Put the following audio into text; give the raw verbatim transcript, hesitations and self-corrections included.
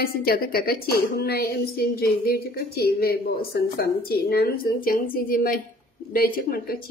Xin chào tất cả các chị, hôm nay em xin review cho các chị về bộ sản phẩm trị nám dưỡng trắng Gigi May. Đây trước mặt các chị.